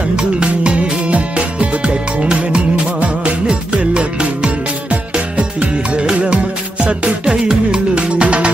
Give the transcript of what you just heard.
සඳුනේ ඔබ දැකුමෙන් මා නෙත ලැබුවේ ඇති ඉහළම සතුටයි මෙලොවේ.